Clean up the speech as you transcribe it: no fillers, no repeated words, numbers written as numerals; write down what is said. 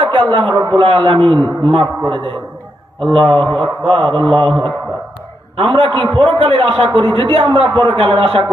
আল্লাহ রব্বুল আলামিন মাফ করে দেন। আল্লাহু আকবার, আল্লাহু আকবার। আমরা কি পরকালের আশা করি? যদি আমরা পরকালের আশা